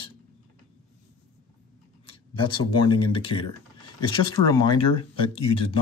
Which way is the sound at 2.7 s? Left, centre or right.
Left.